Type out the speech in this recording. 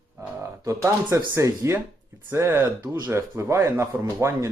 То там це все є, і це дуже впливає на формування.